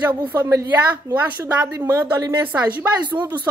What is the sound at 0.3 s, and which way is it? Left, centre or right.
Speech, right.